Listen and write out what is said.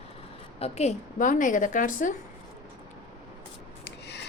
Okay, బాగున్నాయి కదా cards.